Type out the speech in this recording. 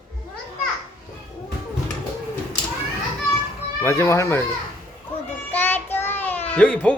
마지막 할 말 해줘. 구독과 좋아요. 여기 보고.